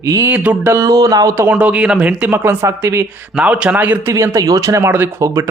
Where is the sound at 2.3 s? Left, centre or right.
Right.